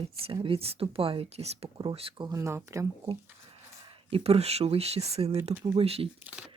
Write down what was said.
Відступають із Покровського напрямку. І прошу вищі сили, допоможіть.